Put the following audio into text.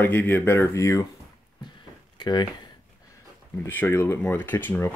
To give you a better view. Okay, let me just show you a little bit more of the kitchen real